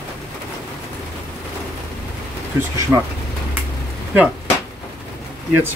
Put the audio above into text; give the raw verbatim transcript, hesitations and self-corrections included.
Fürs Geschmack. Ja, jetzt.